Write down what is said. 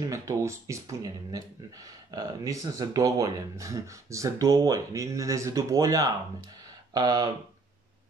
Me to ispunjenim, ne, nisam zadovoljen, ne zadovoljava me.